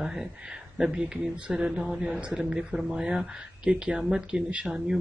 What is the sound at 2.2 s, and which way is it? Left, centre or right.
Speech, right.